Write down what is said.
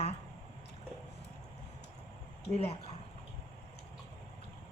รีแลกซ์ค่ะ